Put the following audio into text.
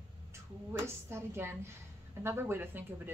Twist that again. Another way to think of it